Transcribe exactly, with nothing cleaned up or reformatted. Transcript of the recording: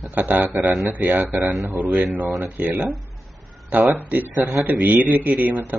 කතා කරන්න, ක්‍රියා කරන්න හුරු වෙන්න ඕන කියලා තවත් ඉස්සරහට වීරිය කිරීම.